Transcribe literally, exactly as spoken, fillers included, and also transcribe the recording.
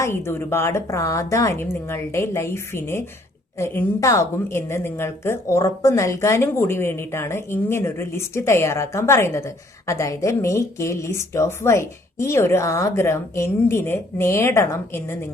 ഇത് ഒരുപാട് പ്രാധാന്യം നിങ്ങളുടെ ലൈഫിന് ഉണ്ടാകും എന്ന് നിങ്ങൾക്ക് ഉറപ്പ് നൽകാനും കൂടി വേണ്ടിയിട്ടാണ് ഇങ്ങനൊരു ലിസ്റ്റ് തയ്യാറാക്കാൻ പറയുന്നത്. അതായത് make a list of why. ഈ ഒരു ആഗ്രഹം എന്തിന് നേടണം എന്ന്.